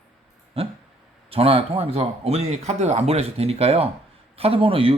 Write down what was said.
에? 전화 통화하면서 어머니 카드 안 보내셔도 되니까요. 카드 번호.